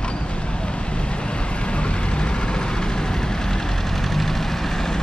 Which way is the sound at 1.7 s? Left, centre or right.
Left.